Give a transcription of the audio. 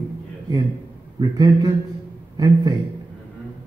In repentance and faith.